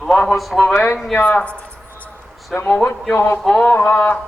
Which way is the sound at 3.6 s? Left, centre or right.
Left.